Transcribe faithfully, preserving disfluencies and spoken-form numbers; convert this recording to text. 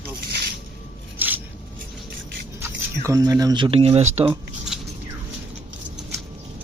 এখন ম্যাডাম শুটিংয়ে ব্যস্ত।